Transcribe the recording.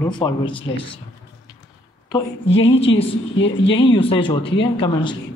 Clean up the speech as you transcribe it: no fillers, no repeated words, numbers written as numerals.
और forward slash से। तो यही चीज़, यही यूसेज होती है कमेंट्स की।